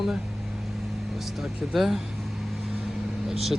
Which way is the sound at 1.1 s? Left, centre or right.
Centre.